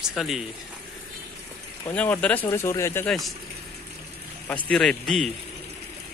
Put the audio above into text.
Sekali. Pokoknya ordernya sore-sore aja guys. Pasti ready.